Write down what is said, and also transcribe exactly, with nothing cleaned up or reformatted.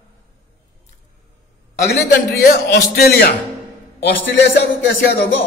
अगली कंट्री है Australia. Australia से आपको कैसे याद होगा?